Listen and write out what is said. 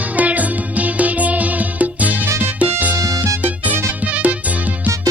ഞങ്ങളുണ്ടിവിടെ.